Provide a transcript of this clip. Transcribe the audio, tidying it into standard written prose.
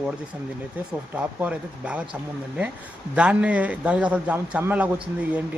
ఊడదీసాను దీన్ని అయితే. So top cover అయితే బాగా చెమ్మ ఉందండి. దానికి అసలు చెమ్మ ఎలాగ వచ్చింది ఏంటి.